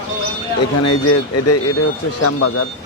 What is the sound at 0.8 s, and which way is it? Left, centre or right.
Speech, left.